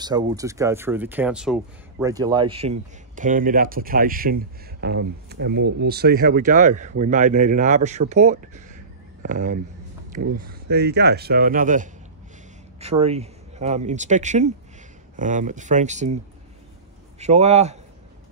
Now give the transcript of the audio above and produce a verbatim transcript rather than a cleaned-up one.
So we'll just go through the council regulation, permit application, um, and we'll, we'll see how we go. We may need an arborist report. Um, well, there you go. So another tree um, inspection um, at the Frankston Shire.